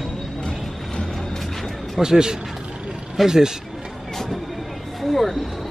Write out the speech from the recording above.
What's this? What is this? Four.